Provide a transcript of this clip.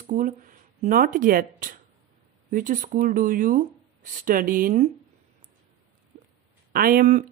School? Not yet. Which school do you study in? I am.